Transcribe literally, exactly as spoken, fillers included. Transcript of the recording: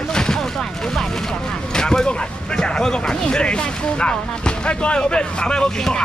路二段五百零九号。来，我讲来，要食来，我讲来。你也可以在 Google 那边。哎，大后边，大麦我去讲。